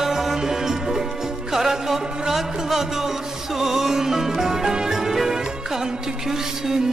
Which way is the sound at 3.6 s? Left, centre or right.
Centre.